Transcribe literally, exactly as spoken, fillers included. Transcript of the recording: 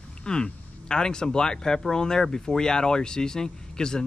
Mm. Adding some black pepper on there before you add all your seasoning gives it a